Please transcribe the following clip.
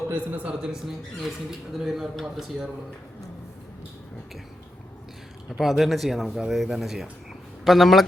ഡോക്ടേഴ്സിന്, സർജൻസിന്, നേഴ്സിന്, അതിന് വരുന്നവർക്ക് മാത്രമേ ചെയ്യാറുള്ളത്. ഓക്കെ, അപ്പോൾ അത് തന്നെ ചെയ്യാം നമുക്ക്, അത് തന്നെ ചെയ്യാം. അപ്പം നമ്മൾ.